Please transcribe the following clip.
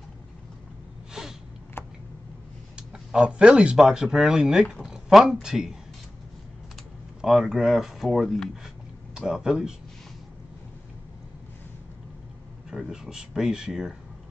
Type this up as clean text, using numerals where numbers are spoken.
A Phillies box, apparently. Nick Funte. Autograph for the Phillies. Try to get some space here.